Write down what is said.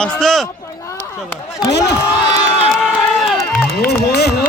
मस्त. हो हो हो.